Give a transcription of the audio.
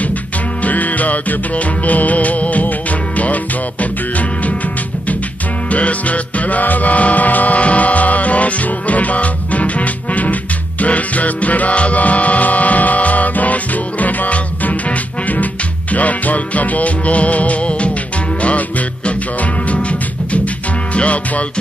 Mira que pronto vas a partir. Desesperada, no sufra más. Desesperada, no sufra más. Ya falta poco para descansar. Ya falta.